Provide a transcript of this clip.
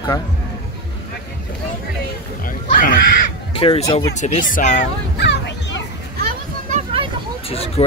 Okay. All right, kind of carries over to this side, which is great.